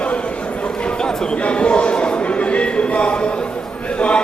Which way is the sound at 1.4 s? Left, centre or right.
Left.